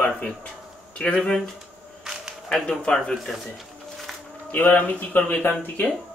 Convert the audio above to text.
Perfect, ঠিক আছে friend, একদম পারফেক্ট আছে। এবার আমি কি করবো, এখান থেকে।